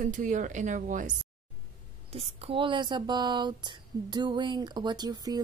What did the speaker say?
To your inner voice. This call is about doing what you feel.